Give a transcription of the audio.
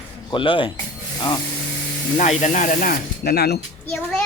กดเลยเอา หน้าอีกด้านหน้าด้านหน้าด้านหน้านู้น เดี๋ยวเร็